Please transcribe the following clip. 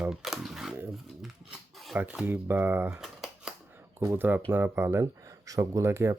পাখি বা কবুতর আপনারা পালেন, সবগুলাকে।